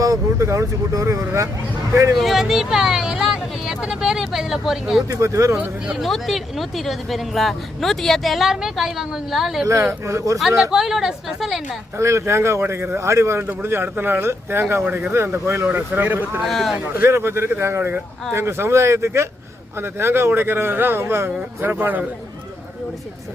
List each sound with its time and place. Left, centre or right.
0.0 s speech: right
2.1 s speech: centre
5.0 s speech: right
6.0 s speech: centre
10.1 s speech: right
10.6 s speech: centre
11.9 s speech: right
15.6 s speech: right
16.4 s speech: centre
16.7 s speech: right